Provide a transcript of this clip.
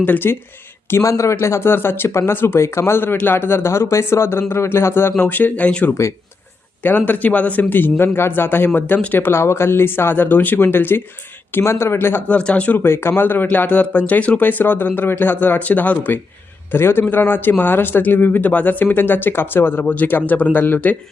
क्विंटलची. किमान दर भेटले 7750 रुपये, कमाल दर भेटले 8010 रुपये, सर्वात दर भेटले 7980 रुपये. त्यानंतरची बाजार समिती हिंगणघाट जात आहे मध्यम स्टेपल आवक आलेली 6200 क्विंटलची. किमान दर भेटले 7400 रुपये, कमाल दर भेटले 8045 रुपये, सर्वात दर भेटले 7810 रुपये. तर हे होते मित्रांनो आजचे महाराष्ट्रातील विविध बाजार समित्यांचे आजचे कापसे बाजारभाव, जे की आमच्यापर्यंत आलेले होते.